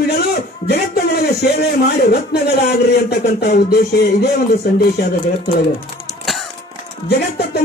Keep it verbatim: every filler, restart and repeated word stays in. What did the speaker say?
ಜಗತ್ತಿನೊಳಗೆ ಸೇವೆ ಮಾಡಿ ರತ್ನಗಳಾಗ್ರಿ ಅಂತಕ್ಕಂಥ ಉದ್ದೇಶ ಇದೇ ಒಂದು ಸಂದೇಶ ಅದ ಜಗತ್ತೊಳಗೆ. ಜಗತ್ತ.